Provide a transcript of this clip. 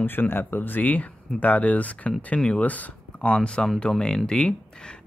Function f of z that is continuous on some domain D.